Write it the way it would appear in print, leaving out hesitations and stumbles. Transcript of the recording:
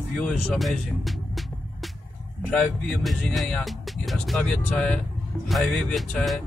View is amazing, drive भी amazing है, यहाँ ये रास्ता भी अच्छा है, हाईवे भी अच्छा है।